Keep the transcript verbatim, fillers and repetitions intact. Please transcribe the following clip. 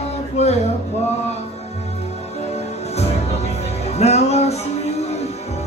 Play a part. Now I see.